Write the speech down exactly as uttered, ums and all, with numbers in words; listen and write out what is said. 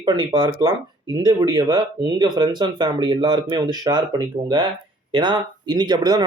பண்ணி பார்க்கலாம். இந்த வீடியோவை உங்கள் friends and family எல்லாருக்குமே வந்து ஷேர் பண்ணிக்கோங்க. ஏன்னா இன்னைக்கு அப்படிதான்.